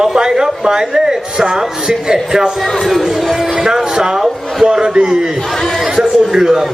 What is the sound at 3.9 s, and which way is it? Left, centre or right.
A man's voice, right.